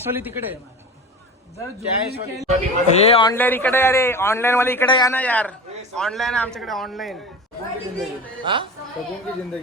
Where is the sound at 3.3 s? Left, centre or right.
Centre.